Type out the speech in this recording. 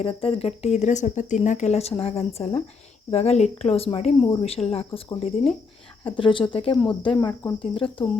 ಇರುತ್ತೆ. ಅದು ಗಟ್ಟಿ ಇದ್ದರೆ ಸ್ವಲ್ಪ ತಿನ್ನೋಕ್ಕೆಲ್ಲ ಚೆನ್ನಾಗಿ ಅನಿಸಲ್ಲ. ಇವಾಗ ಲಿಡ್ ಕ್ಲೋಸ್ ಮಾಡಿ 3 ವಿಷಲ್ ಹಾಕಿಸ್ಕೊಂಡಿದ್ದೀನಿ. ಅದ್ರ ಜೊತೆಗೆ ಮುದ್ದೆ ಮಾಡ್ಕೊಂಡು ತಿಂದರೆ ತುಂಬ.